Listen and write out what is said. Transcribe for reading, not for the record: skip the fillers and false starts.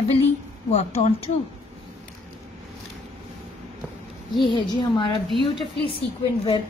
Heavily worked on too. ये है जी हमारा beautifully sequined with.